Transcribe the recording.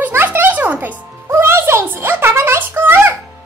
Nós três juntas. Ué, gente, eu tava na escola.